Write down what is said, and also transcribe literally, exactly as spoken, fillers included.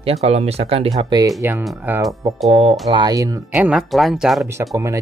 Ya, kalau misalkan di H P yang uh, Poco lain enak, lancar, bisa komen aja.